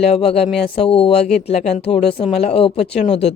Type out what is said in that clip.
बघा मी असा ओवा घेतला, कारण थोडंसं मला अपचन होत होतं.